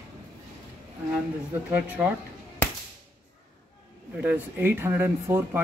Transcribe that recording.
And this is the third shot. It is 804.